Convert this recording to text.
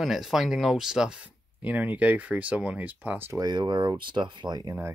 Isn't it? Finding old stuff, you know, when you go through someone who's passed away, all their old stuff, like, you know.